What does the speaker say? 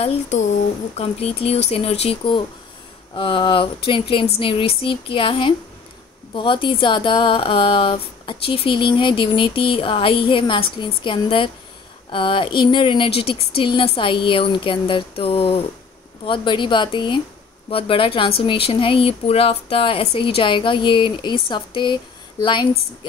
तो वो कम्प्लीटली उस एनर्जी को ट्विन फ्लेम्स ने रिसीव किया है। बहुत ही ज़्यादा अच्छी फीलिंग है, डिविनिटी आई है मैस्कुलिन्स के अंदर, inner energetic stillness आई है उनके अंदर। तो बहुत बड़ी बात है ये, बहुत बड़ा ट्रांसफॉर्मेशन है। ये पूरा हफ्ता ऐसे ही जाएगा। ये इस हफ्ते लाइंस।